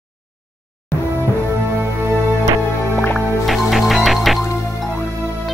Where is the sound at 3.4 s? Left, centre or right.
Centre.